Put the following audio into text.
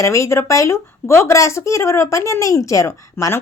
25 రూపాయలు, గోగ్రాసుకు 20 రూపాయలు నిర్ణయించారు. మనం.